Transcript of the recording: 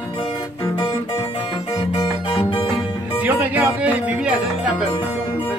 Si yo me quedo aquí, mi vida sería una perdición.